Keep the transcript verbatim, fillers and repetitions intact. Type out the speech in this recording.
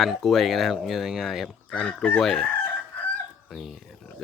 านกล้วยกันนะครับง่ายๆครับก้านกล้วย นี่